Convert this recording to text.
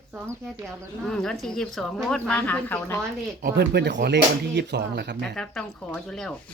สองแค่เดียวแล้วเนาะ วันที่22โลดมาหาเขานะ อ๋อเพื่อนจะขอเลขวันที่22เหรอครับแม่ แต่ต้องขออยู่แล้ว